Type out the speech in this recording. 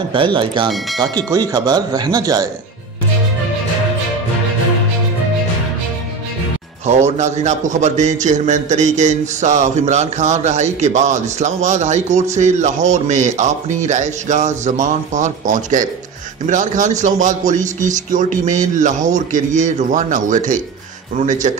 Bell icon ताकि कोई खबर रह न जाए। और नाज़रीन, आपको खबर दें, चेयरमैन तहरीक इंसाफ इमरान खान रिहाई के बाद इस्लामाबाद हाई कोर्ट से लाहौर में अपनी रिहाइशगाह ज़मान पार्क पहुंच गए। इमरान खान इस्लामाबाद पुलिस की सिक्योरिटी में लाहौर के लिए रवाना हुए थे। उन्होंने।